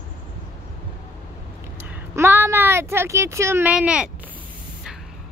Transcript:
Mama, it took you 2 minutes.